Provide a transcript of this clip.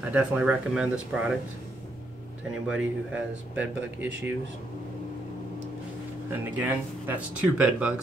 I definitely recommend this product to anybody who has bedbug issues. And again, that's two bed bugs.